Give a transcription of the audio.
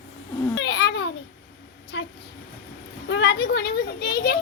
ଆରେ ଆରେ ଛାଚି। মোর বাপি ঘনে বসে।